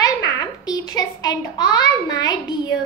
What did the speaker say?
Ma'am, teachers and all my dear